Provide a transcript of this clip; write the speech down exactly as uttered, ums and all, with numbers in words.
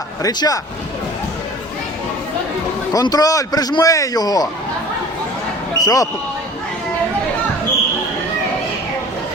Рича. Контроль, прижми його. Все.